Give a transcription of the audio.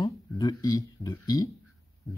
De I de I.